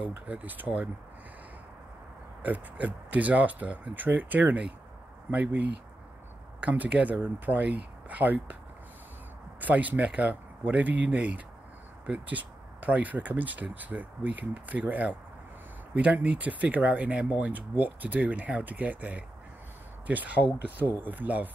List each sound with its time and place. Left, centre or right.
0.0 s speech: right
2.4 s speech: right
9.6 s speech: right